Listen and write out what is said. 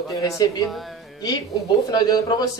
Eu tenho recebido. E um bom final de ano para você.